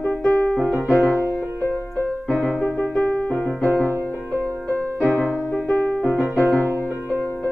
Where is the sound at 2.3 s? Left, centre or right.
Centre.